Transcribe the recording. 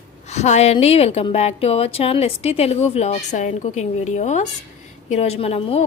Hi అండి, welcome back to our channel ST Telugu vlogs and cooking videos. ఈరోజు మనము